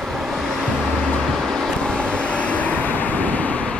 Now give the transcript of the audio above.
(no speech)